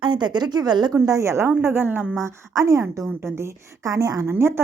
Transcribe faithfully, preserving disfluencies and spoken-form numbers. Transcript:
ఆయన దగ్గరికి వెళ్లకుండా ఎలా ఉండగలనమ్మా అని అంటూ ఉంటుంది. కానీ అనన్య.